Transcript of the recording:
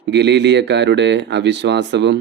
ഗലീലിയക്കാരുടെ അവിശ്വാസവും.